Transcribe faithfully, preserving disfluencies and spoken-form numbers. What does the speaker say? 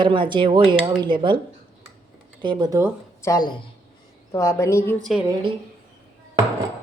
ઘરમાં જે હોય અવેલેબલ તે બધો ચાલે. તો આ બની ગયું છે રેડી.